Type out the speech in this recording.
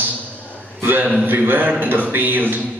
When we were in the field,